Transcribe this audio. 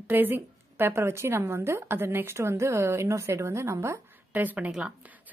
Tracing paper வச்சு நம்ம வந்து அது நெக்ஸ்ட் வந்து இன்னொரு சைடு வந்து நம்ம ட்ரேஸ் பண்ணிக்கலாம். ஸோ.